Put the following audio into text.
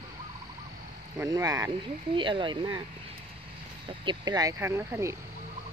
หวานหวานๆ อุ้ย อร่อยมาก เราเก็บไปหลายครั้งแล้วค่ะนี่